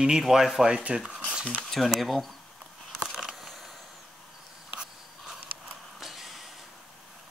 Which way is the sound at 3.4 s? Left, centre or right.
Centre.